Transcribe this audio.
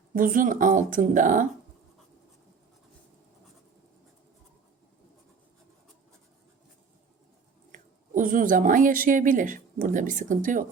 Buzun altında uzun zaman yaşayabilir. Burada bir sıkıntı yok.